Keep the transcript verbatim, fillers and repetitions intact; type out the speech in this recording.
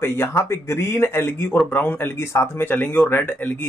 यहाँ पे green algae और ब्राउन एल्गी साथ में चलेंगे और रेड एल्गी।